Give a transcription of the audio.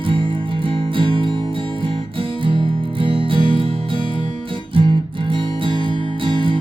(no speech)